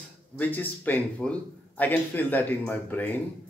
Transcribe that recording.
Which is painful. I can feel that in my brain.